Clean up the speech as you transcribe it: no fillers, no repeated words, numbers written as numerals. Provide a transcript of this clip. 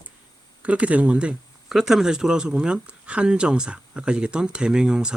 그렇게 되는 건데, 그렇다면 다시 돌아와서 보면 한정사, 아까 얘기했던 대명용사.